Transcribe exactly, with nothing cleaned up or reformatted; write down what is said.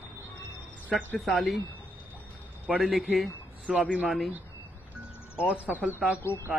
शक्तिशाली, पढ़े लिखे, स्वाभिमानी और सफलता को।